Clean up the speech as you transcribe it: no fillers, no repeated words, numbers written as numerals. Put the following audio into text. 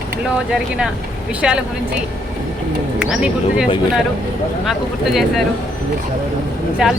లో జరిగిన విషయాల గురించి అన్నీ గుర్తు చేసుకున్నారు, మాకు గుర్తు చేశారు. చాలా.